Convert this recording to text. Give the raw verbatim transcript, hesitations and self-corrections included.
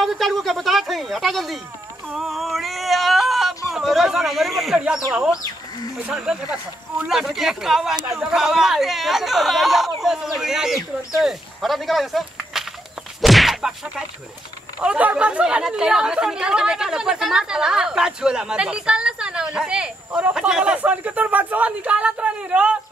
चालू के बता थे, हटा जल्दी। उड़िया अरे सर हमारे पर चढ़िया थोड़ा हो पैसा नहीं फेंका था। उलट के कावन दुखावा दे तुरंत। हटा निकला जैसे। बक्सा का छोले और तोर बक्सा निकाल के लेके ऊपर से मार थवा। का छोला मत तो निकालना साना होने से। और पगला सन के तोर बक्सवा निकालत रहनी रो।